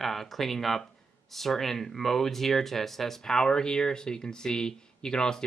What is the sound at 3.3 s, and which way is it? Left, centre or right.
Speech, left.